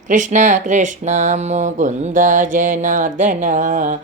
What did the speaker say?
Krishna Krishna Mukunda Janardhana.